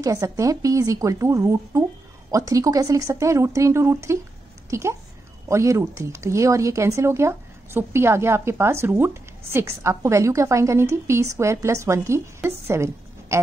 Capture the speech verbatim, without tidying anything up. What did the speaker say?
कह सकते हैं p is equal to root two और थ्री को कैसे लिख सकते हैं root three into root three, ठीक है, और ये रूट थ्री, तो ये और ये कैंसिल हो गया, सो पी आ गया आपके पास रूट सिक्स। आपको वैल्यू क्या फाइंड करनी थी, P square plus one की सेवन।